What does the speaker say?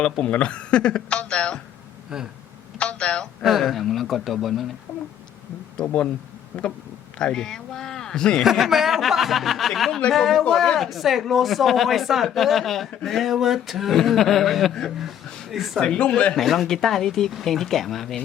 ละปุ่มกันวะ Although. เออ Although. เออ อ่ะมึงลองกดตัวบนบ้างนะ ตัวบนมันก็ไทยดิ แม้ว่า นี่ แม้ว่า เสียงนุ่มเลย แม้ว่าเสกโลโซไอสัตว์เอ้ยแม้ว่าเธอไอสัตว์ เสียงนุ่มเลย ไหนลองกีตาร์ที่เพลงที่แกะมาเพลง